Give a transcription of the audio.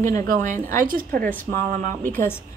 I'm going to go in. I just put a small amount because